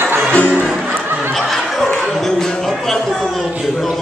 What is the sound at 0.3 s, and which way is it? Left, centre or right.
Music, left.